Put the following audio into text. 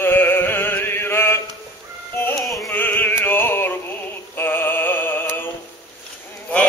O melhor botão.